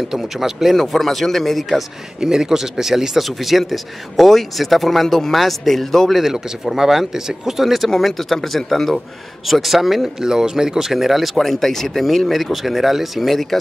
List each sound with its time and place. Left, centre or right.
0.1 s speech: centre
0.7 s speech: centre
2.2 s speech: centre
6.3 s speech: centre
9.5 s speech: centre